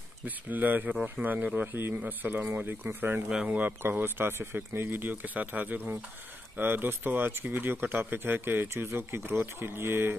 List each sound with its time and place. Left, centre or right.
0.2 s speech: right
1.7 s speech: right
2.0 s speech: right
3.8 s speech: right